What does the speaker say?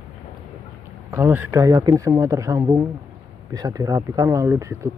Kalau sudah yakin semua tersambung, bisa dirapikan lalu ditutup.